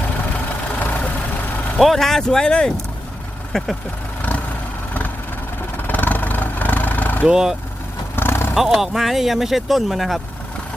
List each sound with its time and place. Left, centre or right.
0.8 s vehicle: left
1.8 s speech: centre
4.2 s vehicle: left
5.7 s vehicle: left
7.3 s speech: centre
8.1 s vehicle: left
8.5 s speech: centre